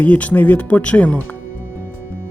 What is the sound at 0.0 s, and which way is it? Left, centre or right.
Speech, left.